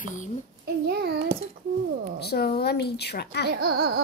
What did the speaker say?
Beam. And yeah, it's so cool. So let me try.